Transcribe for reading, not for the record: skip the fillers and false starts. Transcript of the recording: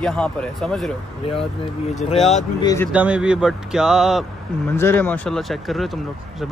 यहाँ पर है, समझ रहे हो? रियाद में भी है, रियाद में भी है, जिद्दा में भी है। बट क्या मंजर है माशाल्लाह, चेक कर रहे हो तुम लोग।